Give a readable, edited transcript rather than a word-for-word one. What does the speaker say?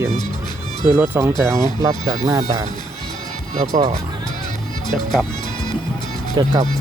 เห็น คือรถสองแถวรับจากหน้าด่าน แล้วก็ จะกลับ